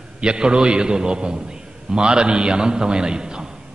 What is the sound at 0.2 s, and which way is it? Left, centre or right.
A man's voice, right.